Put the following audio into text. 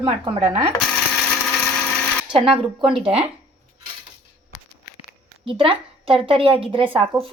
ಮಾಡ್ಕೊಂಬಿಡೋಣ. ಚೆನ್ನಾಗಿ ರುಬ್ಕೊಂಡಿದೆ. ಈ ಥರ ತರ್ತರಿಯಾಗಿದ್ದರೆ ಸಾಕು.